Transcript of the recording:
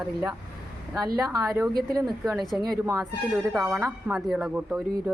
നല്ല ആരോഗ്യത്തിൽ നിൽക്കുകയാണെന്ന് വെച്ചെങ്കിൽ ഒരു മാസത്തിലൊരു തവണ മതിയിളകും കേട്ടോ. ഒരു